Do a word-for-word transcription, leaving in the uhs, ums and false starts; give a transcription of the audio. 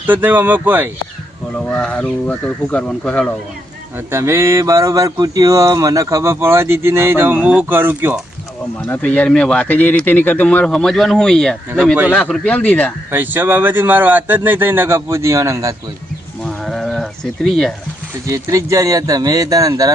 તો જ નહીં અમે કોઈ. બોલો, હવે હારું, હવે તો શું કરવાનું? કોઈ હેડો હવે. હવે તમે બારોબાર કૂટી હો, મને ખબર પડવા દીધી નહીં તો હું શું કરું કયો? હવે મને તો યાર મેં વાત જ એ રીતે નહીં કરતો, મારે સમજવાનું હું યાર? એટલે મેં તો લાખ રૂપિયા આલી દીધા. પૈસા બાબતે મારે વાત જ નહીં થઈ ને કપૂ દીવાનો અંગાત કોઈ. મારા છેતરી ગયા. તો જેતરી જ જાય યાર, તમે તારા અંધારા.